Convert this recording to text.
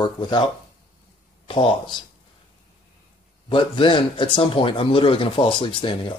Without pause. But then at some point, I'm literally going to fall asleep standing up.